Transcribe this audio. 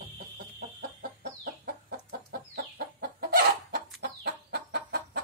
(no speech)